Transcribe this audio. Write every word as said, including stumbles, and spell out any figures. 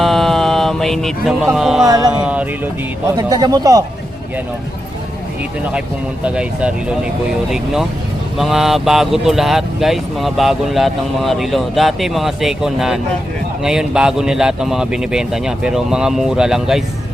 Ah, may need ng mga Inutang ko nga lang eh. relo dito. No? O, dagdagan mo to. Yan oh. Dito na kayo pumunta guys sa relo ni Kuya Rig, no? Mga bago to lahat guys, mga bagong lahat ng mga relo. Dati mga second hand, ngayon bago na lahat ng mga binibenta niya. Pero mga mura lang guys.